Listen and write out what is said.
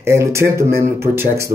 And the 10th Amendment protects the